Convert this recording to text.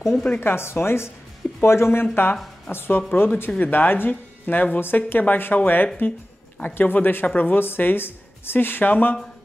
Complicações e pode aumentar a sua produtividade, né? Você que quer baixar o app, aqui eu vou deixar para vocês, se chama